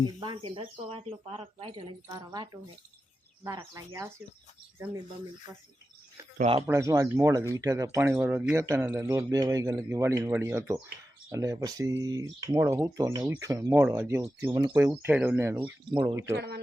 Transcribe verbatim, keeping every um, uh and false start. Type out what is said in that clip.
બાંધીને રસકો વાટલો, પારક વાટ્યો ને હજી પારો વાટો હે. બારક વાગે આવશું જમી બમીને પછી. તો આપણે શું આજ મોડા જ ઉઠ્યા હતા, પાણી વાળવા ગયા હતા ને, એટલે દોઢ બે વાગ્યા લગી વાળીને વાળી હતો, એટલે પછી મોડો સૂતો ને ઉઠ્યો મોડો. આજે એવું થયું, મને કોઈ ઉઠાડ્યો ને મોડો ઉઠ્યો. ઉઠાડવાના.